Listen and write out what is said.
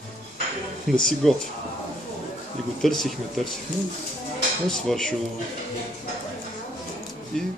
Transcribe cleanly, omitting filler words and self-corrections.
Да си готви. И го търсихме, търсихме, но свършило. И